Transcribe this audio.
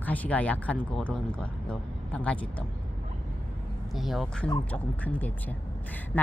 가시가 약한 그런 거, 요 방가지똥. 요 큰, 조금 큰 개체.